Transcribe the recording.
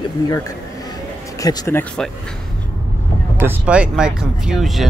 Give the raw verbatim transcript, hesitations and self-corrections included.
Of New York to catch the next flight. Despite my confusion,